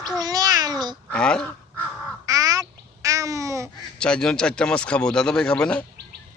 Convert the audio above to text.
তুমি, আমি। আর? আর আম্মু। চারজন চারটা মাছ খাবো, দাদা ভাই খাবে না?